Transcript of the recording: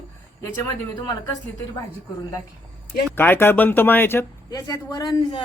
याच्यामध्ये मी तुम्हाला कसली तरी भाजी करून दाखवेन. काय काय बनतं मा याच्यात? याच्यात वरण.